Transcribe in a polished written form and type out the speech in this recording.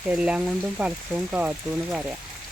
എല്ലാം കൊണ്ടും പടച്ചോൻ കാത്തു എന്ന് പറയാം.